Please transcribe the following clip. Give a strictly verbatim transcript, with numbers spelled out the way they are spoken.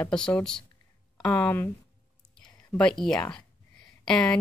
Episodes. Um, but yeah. And.